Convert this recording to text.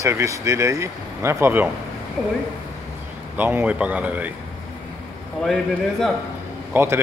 Serviço dele aí, né, Flavião? Oi. Dá um oi pra galera aí. Fala aí, beleza? Qual o telefone?